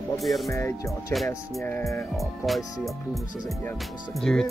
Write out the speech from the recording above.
Babérmeggy, a cseresznye, a kajszi, a prunus az egy ilyen összefoglaló.